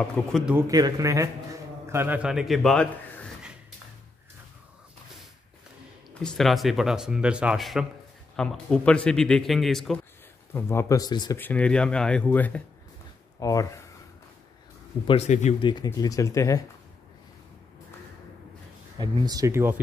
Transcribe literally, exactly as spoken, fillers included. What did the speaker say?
आपको खुद धो के रखने हैं खाना खाने के बाद। इस तरह से बड़ा सुंदर सा आश्रम, हम ऊपर से भी देखेंगे इसको। तो वापस रिसेप्शन एरिया में आए हुए हैं और ऊपर से व्यू देखने के लिए चलते हैं। Administrative office.